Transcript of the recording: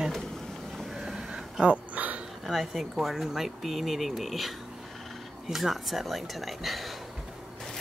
Oh, and I think Gordon might be needing me. He's not settling tonight.